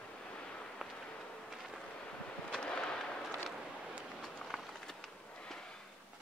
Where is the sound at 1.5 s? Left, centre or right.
Centre.